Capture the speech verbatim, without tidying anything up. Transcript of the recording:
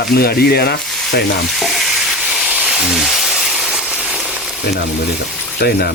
ตัดเนื้อดีเลยนะใส่น้ำ อืม ใส่น้ำลงไปเลยครับใส่น้ำ